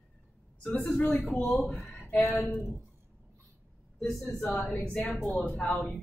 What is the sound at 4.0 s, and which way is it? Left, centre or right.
Speech, centre.